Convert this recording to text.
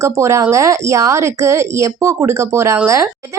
போகிறாங்க, யாருக்கு எப்போ கொடுக்க போகிறாங்க,